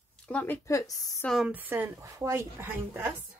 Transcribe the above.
Let me put something white behind this.